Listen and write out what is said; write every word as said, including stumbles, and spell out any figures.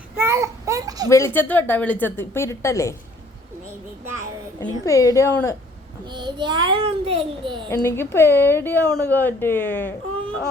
വെളിച്ചത്ത് വെട്ടാ, വെളിച്ചത്ത്. ഇപ്പൊ ഇരുട്ടല്ലേ? എനിക്ക് പേടിയാവണ്, എനിക്ക് പേടിയാവണ് കാറ്റ്.